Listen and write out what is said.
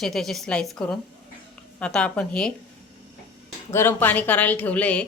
त्याचे स्लाईस करून आता आपण हे गरम पाणी करायला ठेवलं आहे.